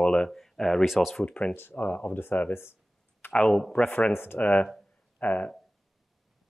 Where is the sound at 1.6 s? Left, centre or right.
Left.